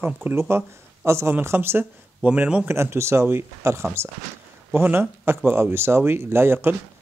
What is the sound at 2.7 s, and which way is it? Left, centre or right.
Speech, right.